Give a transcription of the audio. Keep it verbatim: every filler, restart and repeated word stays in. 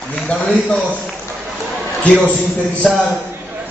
Bien, Carlitos, quiero sintetizar.